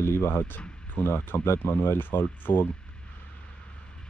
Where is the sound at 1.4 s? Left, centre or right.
Left.